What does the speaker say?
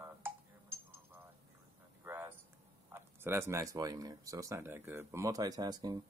So that's max volume there. So it's not that good. But multitasking,